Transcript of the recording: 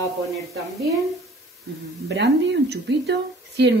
A poner también brandy, un chupito, 100